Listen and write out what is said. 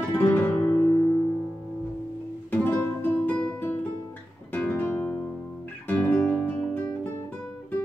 (no speech)